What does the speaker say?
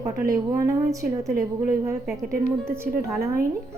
কটা লেবু আনা হয়েছিল, তো লেবুগুলো এইভাবে প্যাকেটের মধ্যে ছিল, ঢালা হয়নি।